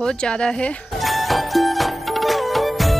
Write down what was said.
बहुत ज़्यादा है।